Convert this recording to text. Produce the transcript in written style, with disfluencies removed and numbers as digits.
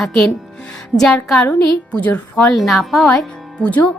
থাকেন, যার কারণে পুজোর ফল না পাওয়ায় পুজো।